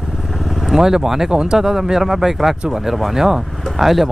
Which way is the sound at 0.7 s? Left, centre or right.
Centre.